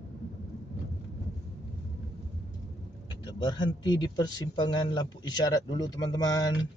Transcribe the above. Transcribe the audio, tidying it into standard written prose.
Kita berhenti di persimpangan lampu isyarat dulu teman-teman.